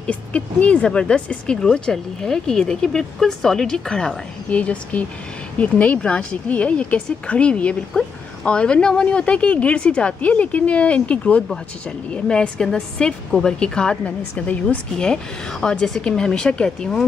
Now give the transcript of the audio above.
इस कितनी ज़बरदस्त इसकी ग्रोथ चल रही है कि ये देखिए बिल्कुल सॉलिड ही खड़ा हुआ है। ये जो इसकी ये एक नई ब्रांच निकली है, ये कैसे खड़ी हुई है बिल्कुल। और वरना वो नहीं होता है कि ये गिर सी जाती है, लेकिन इनकी ग्रोथ बहुत अच्छी चल रही है। मैं इसके अंदर सिर्फ गोबर की खाद मैंने इसके अंदर यूज़ की है। और जैसे कि मैं हमेशा कहती हूँ।